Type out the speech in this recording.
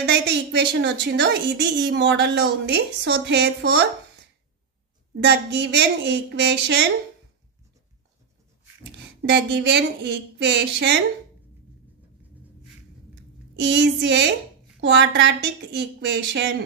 ఏదైతే ఈక్వేషన్ వచ్చిందో ఇది ఈ మోడల్లో ఉంది. So therefore the given equation is a quadratic equation.